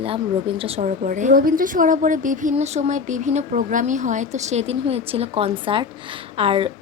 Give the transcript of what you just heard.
রবীন্দ্র সরোবরে। রবীন্দ্র সরোবরে বিভিন্ন সময় বিভিন্ন প্রোগ্রামই হয়, তো সেদিন হয়েছিল কনসার্ট। আর